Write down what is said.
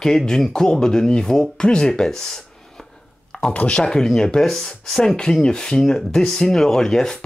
D'une courbe de niveau plus épaisse. Entre chaque ligne épaisse, 5 lignes fines dessinent le relief.